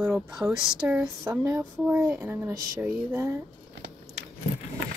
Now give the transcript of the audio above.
Little poster thumbnail for it, and I'm going to show you that.